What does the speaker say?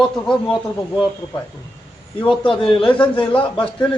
30 ರೂಪಾಯಿ, 30 ರೂಪಾಯಿ, 30 ರೂಪಾಯಿ. ಇವತ್ತು ಅದು ಲೈಸೆನ್ಸ್ ಇಲ್ಲ. ಬಸ್.